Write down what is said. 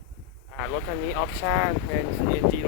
รถคันนี้ออปชั่นเป็น CNG.